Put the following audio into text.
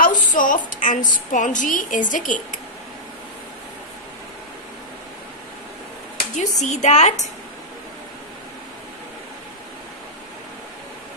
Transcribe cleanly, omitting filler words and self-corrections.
How soft and spongy is the cake. Do you see that?